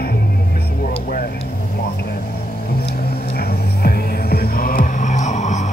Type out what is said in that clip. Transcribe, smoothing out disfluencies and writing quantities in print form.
Mr. Worldwide, Marc Anthony. I was playing with her. She was.